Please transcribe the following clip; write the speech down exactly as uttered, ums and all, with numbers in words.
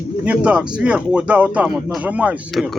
Не так, сверху, вот, да, вот там вот нажимай сверху.